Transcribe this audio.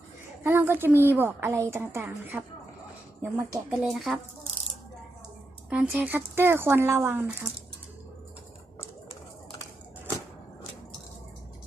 แล้วเราก็จะมีบอกอะไรต่างๆนะครับ เดี๋ยวมาแกะกันเลยนะครับ การใช้คัตเตอร์ควรระวังนะครับ